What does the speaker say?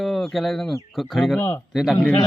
केलाय ना, खडी ते टाकली.